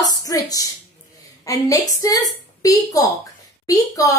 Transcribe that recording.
Ostrich. And next is peacock. Peacock.